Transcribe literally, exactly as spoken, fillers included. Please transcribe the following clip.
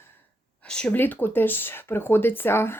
Що влітку теж приходиться.